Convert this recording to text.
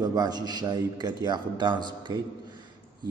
بە باشی شایی بکەت یاخود dance بکەیت.